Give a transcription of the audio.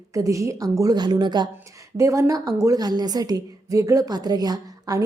कधीही आंघोळ घालू नका. देवांना आंघोळ घालण्यासाठी वेगळं पात्र घ्या आणि.